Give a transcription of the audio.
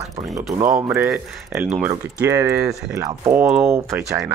Poniendo tu nombre, el número que quieres, el apodo, fecha de